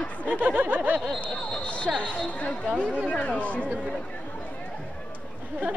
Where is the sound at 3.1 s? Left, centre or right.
Left.